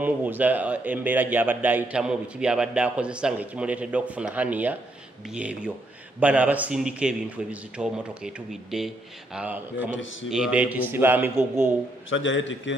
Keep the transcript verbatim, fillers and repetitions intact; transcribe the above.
Mubuuza embeera gy'abadde ayitamu, biki by'abadde akozesa ng'ekimuleetedde okufuna hernia. Byebyo. Bano abasindika ebintu ebizito, motoka etubidde, beetisi ba migugu. Musajja yeetikka.